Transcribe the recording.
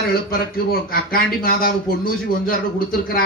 எழுப்பறக்கு அக்காண்டி மாதாவு பொன்னூசி கொஞ்சம் கொடுத்திருக்கிறாங்க.